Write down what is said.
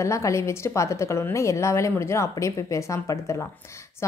அதெல்லாம் கழுவி வச்சுட்டு பாத்திரத்தை கழுவுனா எல்லா வேலையும் முடிஞ்சிடும். அப்படியே போய் பேசாமல் படுத்துடலாம். ஸோ.